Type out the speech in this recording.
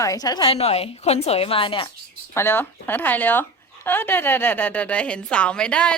อย ทักทายหน่อย คนสวยมาเนี่ย มาเร็ว ทักทายเร็ว เออ ได้ เห็นสาวไม่ได้